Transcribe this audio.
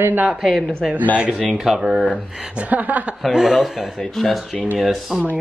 I did not pay him to say that. Magazine cover. I mean, what else can I say? Chess genius. Oh my